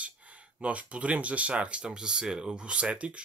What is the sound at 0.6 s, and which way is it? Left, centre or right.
Speech, right.